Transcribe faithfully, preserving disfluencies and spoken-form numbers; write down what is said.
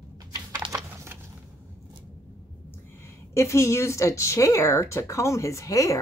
If he used a chair to comb his hair,